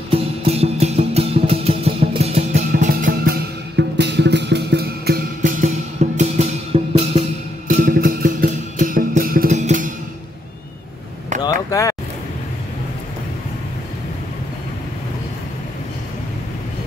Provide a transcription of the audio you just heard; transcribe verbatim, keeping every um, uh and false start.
Rồi ok.